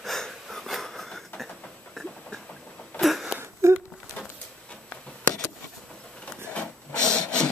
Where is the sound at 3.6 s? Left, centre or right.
Right.